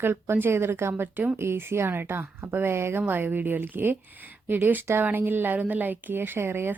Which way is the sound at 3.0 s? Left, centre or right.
Right.